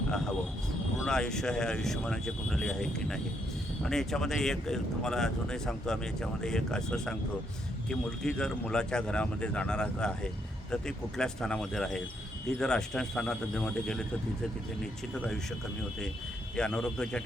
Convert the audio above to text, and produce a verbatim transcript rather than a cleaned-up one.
हवं. पूर्ण आयुष्य हे आयुष्यमानाची कुंडली आहे की नाही. आणि याच्यामध्ये एक तुम्हाला अजूनही सांगतो आम्ही, याच्यामध्ये एक असं सांगतो की मुलगी जर मुलाच्या घरामध्ये जाणार आहे तर ती कुठल्या स्थानामध्ये राहील. ती जर अष्टम स्थानामध्ये गेली तर तिथे तिथे निश्चितच आयुष्य कमी होते. ते अनारोग्याच्या.